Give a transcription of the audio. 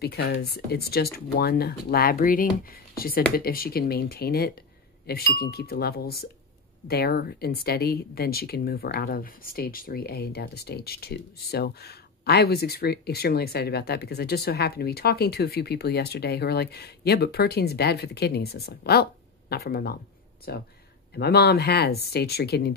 Because it's just one lab reading. She said, but if she can maintain it, if she can keep the levels there and steady, then she can move her out of stage 3A and down to stage 2. So I was extremely excited about that because I just so happened to be talking to a few people yesterday who are like, yeah, but protein's bad for the kidneys. It's like, well, not for my mom. So, and my mom has stage 3 kidney